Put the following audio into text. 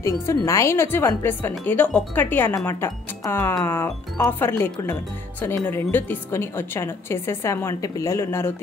Things 9 వచ్చి 1+1, ఏదో ఒక్కటి అన్నమాట, ఆఫర్ లేకుండా. సో నేను రెండు తీసుకొని వచ్చాను. చేసేసాము అంటే పిల్లలు ఉన్నారు.